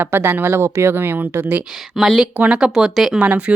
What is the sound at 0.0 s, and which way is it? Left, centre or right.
Speech, right.